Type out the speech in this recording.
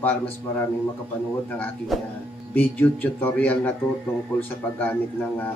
Para mas maraming makapanood ng aking video tutorial na to tungkol sa paggamit ng